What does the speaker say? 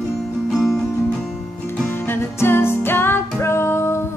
And I just got broke.